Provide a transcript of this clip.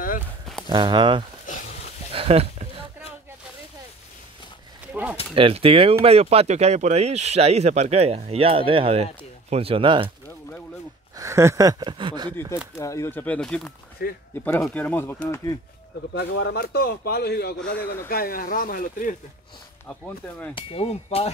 Ajá. No creo que aterrice. El tigre en un medio patio que hay por ahí, ahí se parquea y ya deja de funcionar. Luego, luego, luego. Juancito, ¿y usted ha ido chapeando aquí? Sí. Y parejo, qué hermoso, porque aquí. Lo que pasa es que voy a armar todos los palos y acordate que cuando caen las ramas es lo triste. Apúnteme. Que un palo.